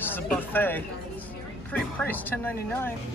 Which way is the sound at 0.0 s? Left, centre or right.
Centre.